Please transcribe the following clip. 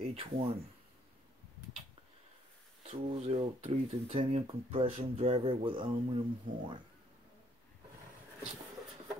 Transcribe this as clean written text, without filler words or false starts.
H1 203 titanium compression driver with aluminum horn.